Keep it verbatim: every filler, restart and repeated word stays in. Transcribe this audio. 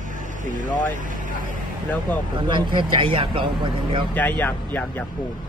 สี่ร้อย แล้วก็ผม ตอนนั้นแค่ใจอยากลองก่อนอย่างเดียว ใจอยากอยากอยากปลูก